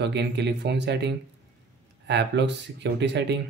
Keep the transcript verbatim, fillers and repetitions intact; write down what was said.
So again click phone setting, app lock security setting.